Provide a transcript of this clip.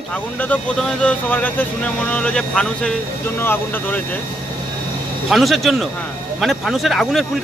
আগুনটা তো প্রথমে তো সবার কাছে শুনে মনে হলো যে ফানুসের জন্য আগুনটা ধরেছে। ফানুসের জন্য? হ্যাঁ। মানে ফানুসের আগুনের ফুল।